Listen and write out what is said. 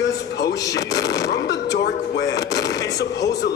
Potion from the dark web, and supposedly.